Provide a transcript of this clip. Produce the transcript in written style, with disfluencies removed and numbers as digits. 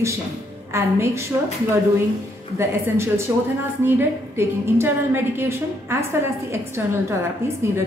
And make sure you are doing the essential shodhanas needed, taking internal medication as well as the external therapies needed.